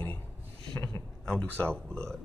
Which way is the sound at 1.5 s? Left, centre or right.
Centre.